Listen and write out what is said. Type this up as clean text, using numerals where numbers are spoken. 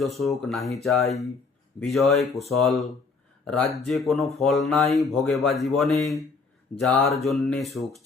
সুখ নাহি চাই বিজয় কুশল। রাজ্যে কোনো ফল নাই ভোগে বা জীবনে, যার জন্যে সুখ।